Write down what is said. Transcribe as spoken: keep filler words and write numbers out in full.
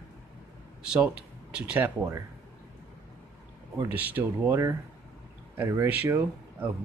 Salt to tap water or distilled water at a ratio of